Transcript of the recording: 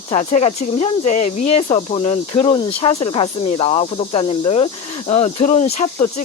자, 제가 지금 현재 위에서 보는 드론 샷을 갖습니다. 구독자님들. 드론 샷도 찍.